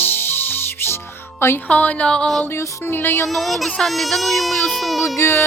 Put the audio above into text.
Ay hala ağlıyorsun Nila'ya, ne oldu? Sen neden uyumuyorsun bugün?